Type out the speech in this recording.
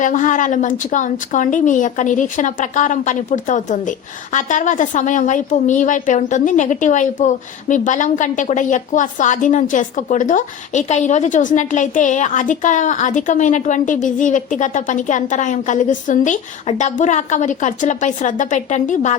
వ్యవహారాలు మంచిగా ఉంచుకోండి. మీ యొక్క నిరీక్షణ ప్రకారం పని పూర్తవుతుంది. ఆ తర్వాత సమయం వైపు మీ వైపే ఉంటుంది. నెగటివ్ వైపు మీ బలం కంటే కూడా ఎక్కువ స్వాధీనం చేసుకోకూడదు. ఇక ఈరోజు చూసినట్లయితే అధికమైనటువంటి బిజీ వ్యక్తిగత పనికి అంతరాయం కలిగిస్తుంది. డబ్బు రాక మరియు ఖర్చులపై శ్రద్ధ పెట్టండి.